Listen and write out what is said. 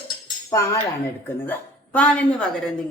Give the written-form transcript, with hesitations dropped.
പാലാണ് എടുക്കുന്നത്. പാലിന് പകരം.